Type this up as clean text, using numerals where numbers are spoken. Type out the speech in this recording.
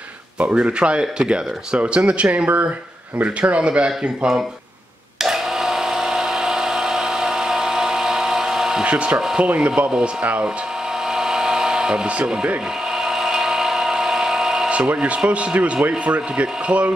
But we're going to try it together. So it's in the chamber. I'm going to turn on the vacuum pump. We should start pulling the bubbles out of the silicone. Big. So what you're supposed to do is wait for it to get close.